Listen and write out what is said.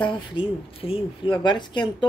Tava frio, frio, frio. Agora esquentou.